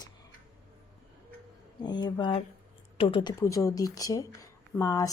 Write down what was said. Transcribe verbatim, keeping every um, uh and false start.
এবার টোটোতে পুজো দিচ্ছে মা।